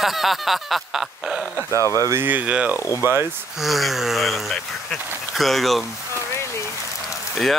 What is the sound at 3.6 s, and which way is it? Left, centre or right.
Speech, centre.